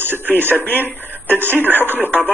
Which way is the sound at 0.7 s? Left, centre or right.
Left.